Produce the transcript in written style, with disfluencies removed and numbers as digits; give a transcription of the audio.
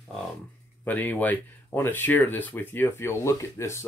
But anyway, I want to share this with you. If you'll look at this.